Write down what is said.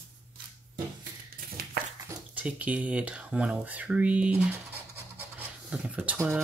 Ticket 103. Looking for 12.